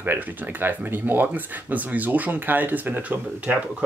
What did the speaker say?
Werde, schlicht und ergreifend. Wenn ich morgens, wenn es sowieso schon kalt ist, wenn der Körper